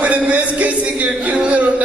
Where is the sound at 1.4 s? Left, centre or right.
Right.